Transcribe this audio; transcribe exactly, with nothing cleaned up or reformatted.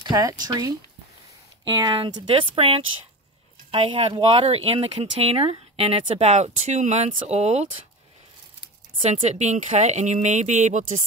Cut tree. And this branch, I had water in the container, and it's about two months old since it being cut, and you may be able to